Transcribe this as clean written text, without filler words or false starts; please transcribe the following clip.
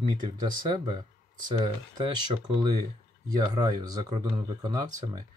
Відмітив для себе, це те, що коли я граю з закордонними виконавцями,